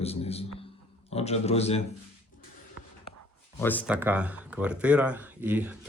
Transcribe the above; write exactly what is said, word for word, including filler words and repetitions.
Знизу. Отже, друзі, ось така квартира і.